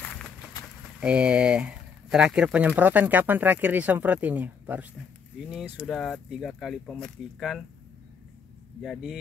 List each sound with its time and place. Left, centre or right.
1.0 s speech: centre
8.8 s speech: centre